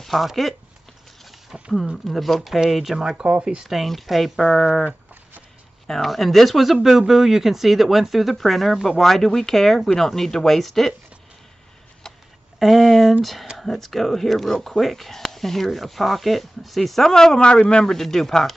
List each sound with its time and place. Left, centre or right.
0.0 s speech: centre
3.0 s speech: centre
3.6 s speech: centre
5.9 s speech: centre
12.5 s a sound: centre
13.2 s speech: centre
17.4 s speech: left
17.8 s speech: centre